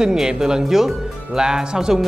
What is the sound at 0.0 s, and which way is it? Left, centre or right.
Speech, centre.